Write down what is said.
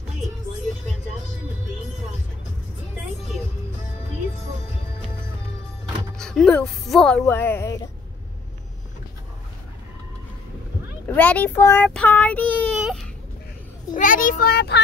Wait while your transaction is being processed. Thank you. Please hold. Move forward. Ready for a party? Ready for a party?